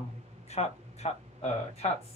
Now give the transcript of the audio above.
Cats.